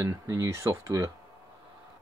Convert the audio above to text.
The new software.